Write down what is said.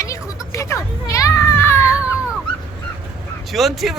많이 구독해줘. 야! 지원TV.